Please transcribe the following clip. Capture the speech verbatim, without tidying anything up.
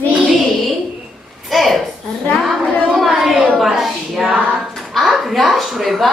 ვინ წევს? რა მდგომარეობაშია? აქ რა შვრება?